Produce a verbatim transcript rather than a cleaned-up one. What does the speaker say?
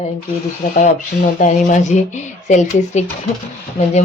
कारण की दुसरा काही ऑप्शन नव्हता आणि माझी सेल्फी स्टिक म्हणजे.